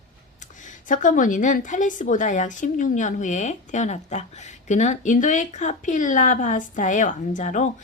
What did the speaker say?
석가모니는 탈레스보다 약 16년 후에 태어났다. 그는 인도의 카필라바스타의 왕자로